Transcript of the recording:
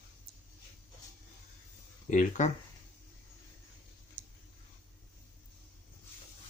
Элька.